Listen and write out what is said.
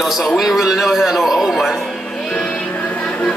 So we ain't really never had no old money.